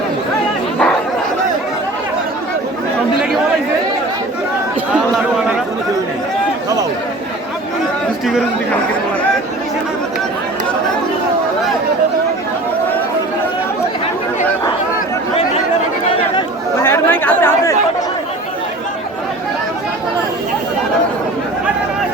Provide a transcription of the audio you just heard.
সব দিলে কি বলাইছে? আল্লাহর ওয়ালারা। গোষ্ঠী করে যদি খানকির বলা। হেড মাইক হাতে হাতে।